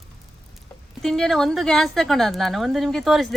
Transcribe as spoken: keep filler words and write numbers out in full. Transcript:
ತಿಂಡಿಯನ್ನು ಒಂದು ಗ್ಯಾಸ್ ತಗೊಂಡದ್ದು ನಾನು, ಒಂದು ನಿಮಗೆ ತೋರಿಸಿದೆ.